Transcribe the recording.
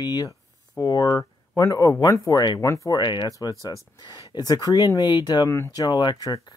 3 4 1 or 14A, 14A. That's what it says. It's a Korean-made General Electric.